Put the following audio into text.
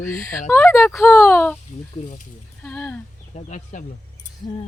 ওই দেখো। হ্যাঁ। গাছ চাপলো। হ্যাঁ।